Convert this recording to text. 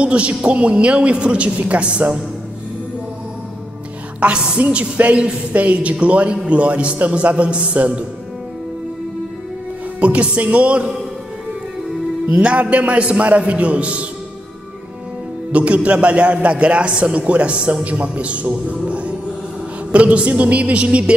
De comunhão e frutificação. Assim, de fé em fé e de glória em glória, estamos avançando. Porque, Senhor, nada é mais maravilhoso do que o trabalhar da graça no coração de uma pessoa, meu Pai, produzindo níveis de liberdade.